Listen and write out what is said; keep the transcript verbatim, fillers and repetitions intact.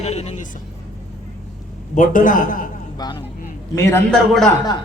బొడ్డున మీరందరూ కూడా.